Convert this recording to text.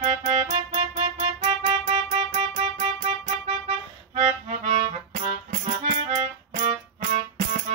(no speech)